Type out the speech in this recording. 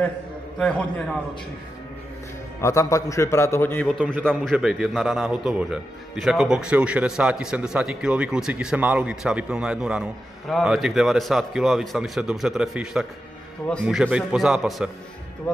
To je hodně náročný. A tam pak už vypadá to hodně i o tom, že tam může být jedna rana hotovo, že? Když jako boxujou 60, 70 kiloví kluci, ti se málo kdy třeba vypnou na jednu ranu, ale těch 90 kg a víc tam, když se dobře trefíš, tak to vlastně může být po zápase. To.